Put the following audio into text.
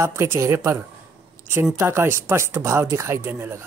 आपके चेहरे पर चिंता का स्पष्ट भाव दिखाई देने लगा।